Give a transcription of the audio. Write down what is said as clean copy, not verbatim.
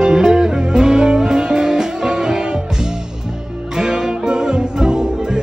Yeah.